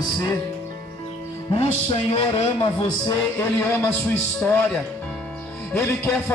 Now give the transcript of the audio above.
Você. O Senhor ama você, Ele ama a sua história. Ele quer